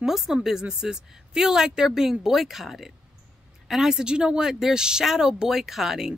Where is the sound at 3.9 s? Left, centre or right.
Right.